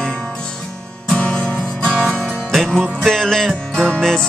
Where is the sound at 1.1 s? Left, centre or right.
Centre.